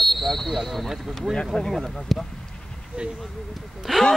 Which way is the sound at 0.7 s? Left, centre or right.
Centre.